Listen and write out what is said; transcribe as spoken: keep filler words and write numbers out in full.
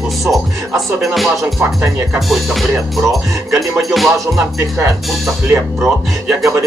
Кусок. Особенно важен факт, а не какой-то бред, бро. Галимую лажу нам пихают, будто хлеб, брод. Я говорю.